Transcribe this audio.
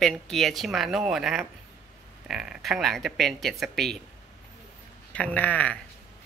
เป็นเกียร์ชิมาโน่นะครับ ข้างหลังจะเป็น 7 speed ข้างหน้า